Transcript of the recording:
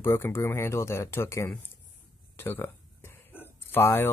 Broken broom handle that I took a file.